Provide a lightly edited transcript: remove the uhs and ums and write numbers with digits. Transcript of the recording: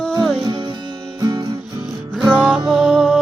ย รอ